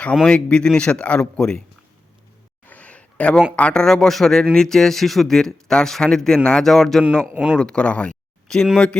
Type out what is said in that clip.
সাময়িক বিধিনিষেধ আরোপ করে এবং 18 বছরের নিচে শিশুদের তার সান্নিধ্যে না যাওয়ার জন্য অনুরোধ করা হয়। চিন্ময়।